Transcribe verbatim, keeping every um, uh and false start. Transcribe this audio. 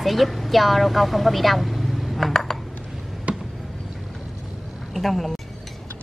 Sẽ giúp cho rau câu không có bị đông. Ừ. Đông là.